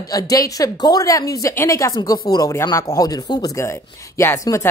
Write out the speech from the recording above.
A day trip, go to that museum. And they got some good food over there. I'm not going to hold you. The food was good. Yes, we went to